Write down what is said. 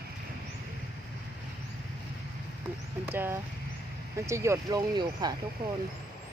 มันจะหยดลงอยู่ค่ะทุกคน